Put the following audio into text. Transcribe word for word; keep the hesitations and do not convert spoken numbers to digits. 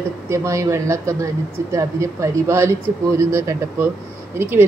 കൃത്യമായി വെള്ളമൊക്കെ നനച്ചിട്ട് അതിനെ പരിപാലിച്ച് പോരുന്നത് കണ്ടപ്പോൾ എനിക്ക്.